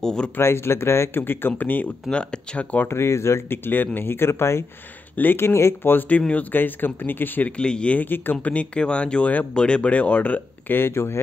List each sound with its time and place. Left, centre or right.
0.0 s speech: centre
0.4 s speech: left
2.0 s speech: centre
2.8 s speech: left
5.9 s speech: left
7.5 s speech: centre
8.0 s speech: left
8.5 s speech: centre
10.8 s speech: left